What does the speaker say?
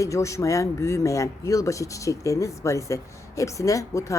Coşmayan, büyümeyen yılbaşı çiçekleriniz var ise hepsine bu